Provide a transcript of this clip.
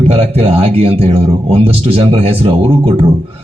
Prepare ಆಗ್ತೀರಾ ಆಗಿ ಅಂತ ಹೇಳಿದ್ರು. ಒಂದಷ್ಟು ಜನರ ಹೆಸರು ಅವರು ಕೊಟ್ಟರು.